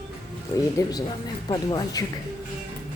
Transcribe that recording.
Поїдемо з вами в підвальчик.